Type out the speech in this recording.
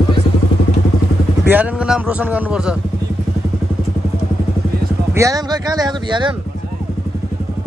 भिआरएनको नाम रोशन गर्नुपर्छ। भिआरएन खै कहाँ लेखाएको छ भिआरएन?